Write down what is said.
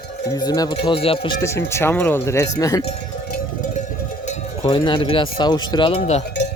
Yüzüme bu toz yapıştı, şimdi çamur oldu resmen. Koyunları biraz savuşturalım da.